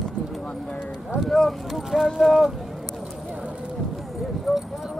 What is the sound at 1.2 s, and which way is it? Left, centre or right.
Speech, centre.